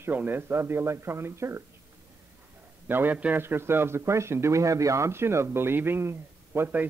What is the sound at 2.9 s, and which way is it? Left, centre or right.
Speech, right.